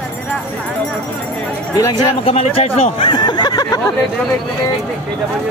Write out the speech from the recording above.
Di lang sila magkamali charge, no?